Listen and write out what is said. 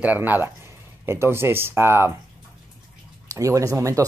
Entrar nada. Entonces, digo, en ese momento.